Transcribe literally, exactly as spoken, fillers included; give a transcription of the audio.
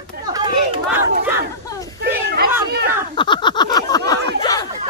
김광장! 김광장! 김광장!